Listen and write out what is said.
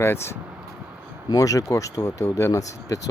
Може коштувати 11 500.